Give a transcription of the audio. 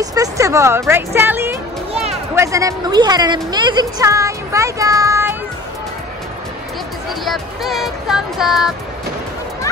Festival, right, Sally? Yeah. We had an amazing time. Bye, guys. Give this video a big thumbs up.